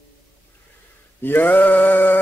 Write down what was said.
يَا.